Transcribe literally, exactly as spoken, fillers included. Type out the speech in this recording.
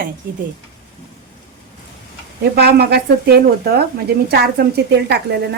इथे. हे पहा, मगाचं तेल होतं, म्हणजे मी चार चमचे तेल टाकलेलं ना.